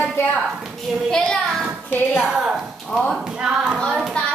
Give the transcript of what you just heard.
क्या? खेला। खेला। और?